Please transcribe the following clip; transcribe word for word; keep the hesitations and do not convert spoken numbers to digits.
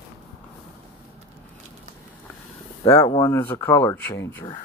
That one is a color changer.